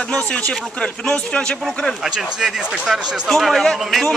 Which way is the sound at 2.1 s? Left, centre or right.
Centre.